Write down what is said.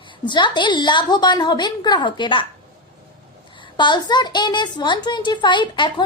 যাতে লাভবান হবেন গ্রাহকেরা। পালসার NS 125 এখন।